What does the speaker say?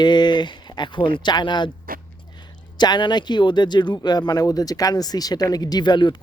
এখন চায়না নাকি ওদের যে মানে ওদের যে কারেন্সি সেটা নাকি ডিভ্যালুয়েট।